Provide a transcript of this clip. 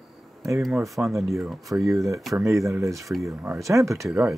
Maybe more fun than for me than it is for you. All right, so amplitude. All right.